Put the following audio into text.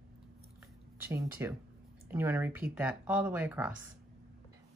Chain 2. And you want to repeat that all the way across.